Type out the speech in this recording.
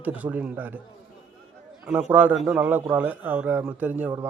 சொல்லியிருந்தார். ஆனால் குறால் ரெண்டும் நல்ல குறால், அவர் நம்மளுக்கு தெரிஞ்சவர் தான்.